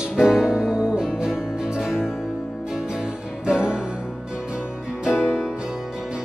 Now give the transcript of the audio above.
Moment.